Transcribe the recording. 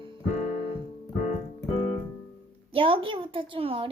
여기부터 좀 어려.